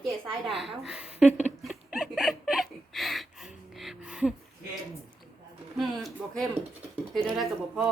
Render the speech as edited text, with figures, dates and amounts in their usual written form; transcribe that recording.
เจ๊ซ้ายด่าเขา บ่เข้มเฮ็ดได้ก็บ่พอ